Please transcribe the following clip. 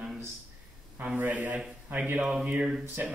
I'm ready. I get all geared, set